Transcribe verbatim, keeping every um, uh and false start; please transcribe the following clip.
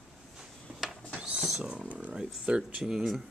So I'm gonna write thirteen.